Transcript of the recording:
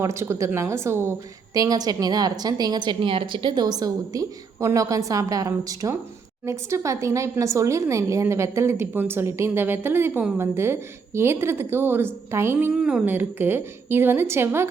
உடச்சி கொடுத்துருந்தாங்க. ஸோ தேங்காய் சட்னி தான் அரைச்சேன். தேங்காய் சட்னி அரைச்சிட்டு தோசை ஊற்றி ஒன்றா உட்காந்து சாப்பிட ஆரம்பிச்சிட்டோம். நெக்ஸ்ட்டு பார்த்தீங்கன்னா, இப்போ நான் சொல்லியிருந்தேன் இல்லையா, இந்த வெத்தலை தீபம்னு சொல்லிட்டு. இந்த வெத்தலை தீபம் வந்து ஏற்றுறதுக்கு ஒரு டைமிங்னு ஒன்று இருக்குது. இது வந்து செவ்வாய்.